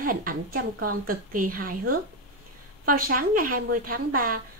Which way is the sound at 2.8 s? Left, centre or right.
Right.